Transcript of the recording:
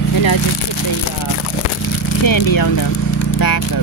And I just put the candy on the back of